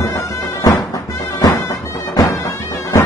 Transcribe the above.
(no speech)